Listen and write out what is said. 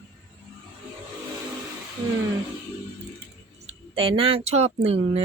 แต่นาคชอบ1นะ